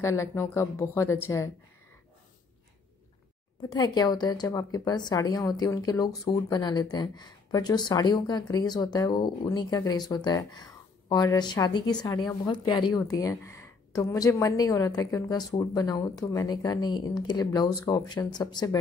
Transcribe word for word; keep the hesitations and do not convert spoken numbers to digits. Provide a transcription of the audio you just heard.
का लखनऊ का बहुत अच्छा है। पता है क्या होता है, जब आपके पास साड़ियाँ होती हैं उनके लोग सूट बना लेते हैं, पर जो साड़ियों का क्रेज़ होता है वो उन्हीं का क्रेज़ होता है। और शादी की साड़ियाँ बहुत प्यारी होती हैं, तो मुझे मन नहीं हो रहा था कि उनका सूट बनाऊँ, तो मैंने कहा नहीं, इनके लिए ब्लाउज़ का ऑप्शन सबसे बेटर।